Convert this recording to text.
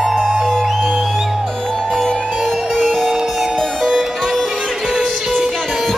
Guys, we gotta do this shit together.